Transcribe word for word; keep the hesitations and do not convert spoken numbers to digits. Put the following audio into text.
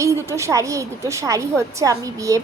এই দুটো শাড়ি এই দুটো শাড়ি হচ্ছে আমি বিয়ে।